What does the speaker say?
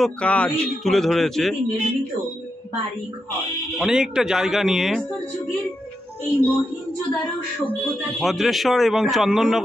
কাজ তুলে ধরেছে। নির্মিত বাড়িঘর। অনেকটা জায়গা নিয়ে এই মহেঞ্জোদারো সভ্যতা ভদ্রেশ্বর এবং চন্দননগর।